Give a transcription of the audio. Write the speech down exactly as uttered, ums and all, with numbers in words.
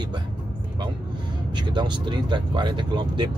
Bom, acho que dá uns trinta, quarenta quilômetros.